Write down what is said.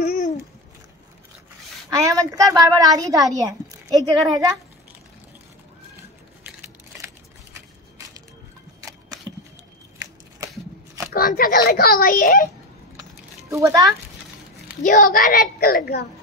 आया मत कर, बार बार आ रही है जा रही है, एक जगह रह जा। कौन सा कलर का होगा ये? तू बता। ये होगा रेड कलर का।